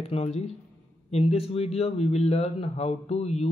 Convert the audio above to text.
Technology. In this video we will learn how to